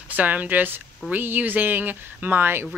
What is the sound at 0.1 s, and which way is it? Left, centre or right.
Speech, right.